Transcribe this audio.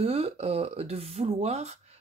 De vouloir.